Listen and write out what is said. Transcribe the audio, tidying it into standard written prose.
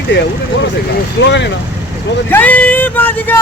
Slogan. Jai Madiga.